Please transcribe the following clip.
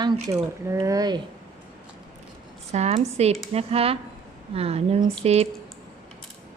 ตั้งโจทย์เลย 30 นะคะ1 10